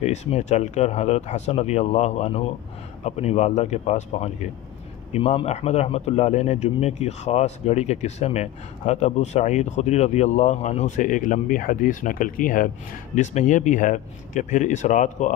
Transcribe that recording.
कि इसमें चलकर हज़रत हसन रज़ी अल्लाहु अन्हु अपनी वालदा के पास पहुँच गए। इमाम अहमद रहमतुल्लाह अलैह ने जुम्मे की ख़ास घड़ी के किस्से में हज़रत अबू सईद खुदरी रज़ी अल्लाहु अन्हु से एक लंबी हदीस नकल की है, जिसमें यह भी है कि फिर इस रात को।